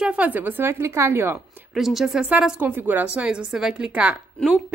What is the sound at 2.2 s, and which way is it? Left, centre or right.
Speech, centre.